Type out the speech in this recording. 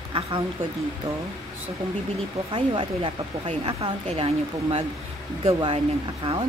Account ko dito. So, kung bibili po kayo at wala pa po kayong account, kailangan nyo po maggawa ng account.